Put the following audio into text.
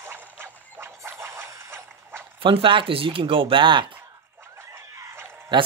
Fun fact is you can go back. That's